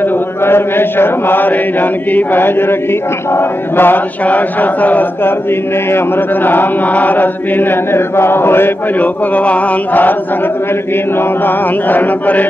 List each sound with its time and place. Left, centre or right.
0.0 s chant: left
4.3 s chant: left
5.9 s chant: left
9.0 s chant: left
11.1 s chant: left